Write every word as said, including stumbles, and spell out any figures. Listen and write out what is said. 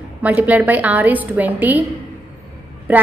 Multiplied by R is twenty.